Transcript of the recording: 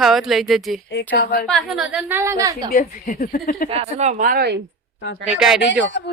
ખાવત લઈ જજે. પાછો નજર ના લગાડતો. મારો. એક આઈ જો.